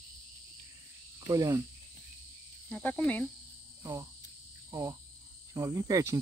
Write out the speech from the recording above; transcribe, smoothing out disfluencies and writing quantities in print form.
Fica olhando. Ela tá comendo. Ó, ó. Chama bem pertinho.